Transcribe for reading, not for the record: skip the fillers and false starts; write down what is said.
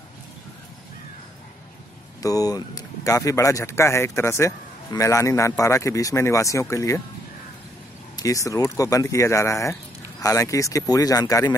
तो काफ़ी बड़ा झटका है एक तरह से मैलानी नानपारा के बीच में निवासियों के लिए कि इस रूट को बंद किया जा रहा है। हालांकि इसकी पूरी जानकारी मैं